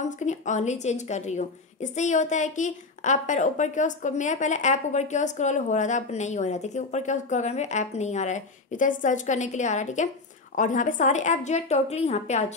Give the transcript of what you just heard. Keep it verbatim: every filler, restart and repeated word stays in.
Screen only change कर रही हूँ। इससे ये होता है कि आप पर ऊपर की ओर, मेरा पहले ऐप ऊपर की ओर स्क्रॉल हो रहा था, अब नहीं हो रहा। देखिए ऊपर की ओर स्क्रॉल करने में ऐप नहीं आ रहा है, ये तो सर्च करने के लिए आ रहा है, ठीक है। और यहाँ पे सारे ऐप जो है टोटली यहाँ पे आ।